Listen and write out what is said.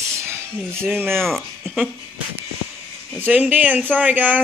Let me zoom out. I zoomed in. Sorry, guys.